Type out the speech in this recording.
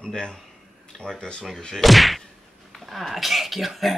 I'm down. I like that swinger shit. I kick your ass.